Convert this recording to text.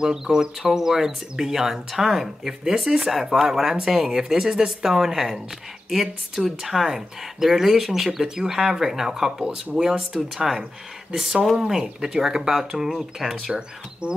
Will go towards beyond time. If this is what I'm saying, if this is the Stonehenge, it stood time. The relationship that you have right now, couples, will stood time. The soulmate that you are about to meet, Cancer,